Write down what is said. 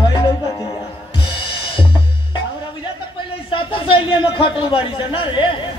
भाई लौकतिया। हमरा बुझा त पहिले सातो सहेलिया में खटल बाड़ी से ना रे।